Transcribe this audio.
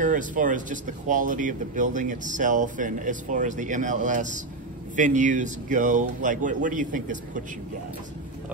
As far as just the quality of the building itself and as far as the MLS venues go, like where do you think this puts you guys?